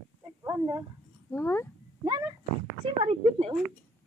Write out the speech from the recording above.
Wanda. Huh? Nana, si maribit ni.